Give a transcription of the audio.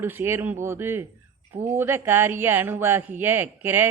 சேரும்போது பூத காரிய அணுவாகிய.